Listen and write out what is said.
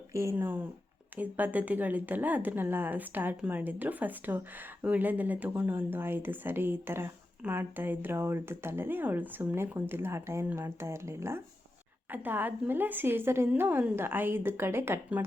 ಏನು ಇದು ಪದ್ಧತಿಗಳಿದ್ದಲ್ಲ, ಅದನ್ನೆಲ್ಲ ಸ್ಟಾರ್ಟ್ ಮಾಡಿದರು. ಫಸ್ಟು ವೀಳ್ಯದೆಲೆ ತೊಗೊಂಡು ಒಂದು 5 ಸರಿ ಈ ಥರ ಮಾಡ್ತಾಯಿದ್ರು ಅವಳದ್ದು ತಲೆಯಲ್ಲಿ. ಅವಳು ಸುಮ್ಮನೆ ಕುಂತಿದ್ಲು, ಹಠ ಏನು ಮಾಡ್ತಾ ಇರಲಿಲ್ಲ. ಅದಾದಮೇಲೆ ಸೀಸರಿಂದ ಒಂದು 5 ಕಡೆ ಕಟ್.